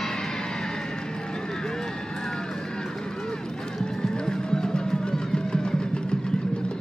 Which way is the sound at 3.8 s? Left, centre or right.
Left.